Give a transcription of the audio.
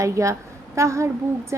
তাহার বুক।